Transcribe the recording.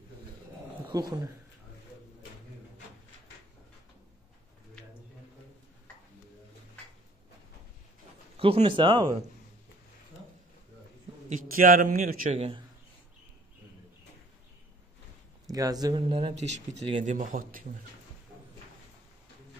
Kuxня. Kuxnisi ha bu. 2,5ga 3 ekan. Gazni ham teshib ketilgan demoxodnik.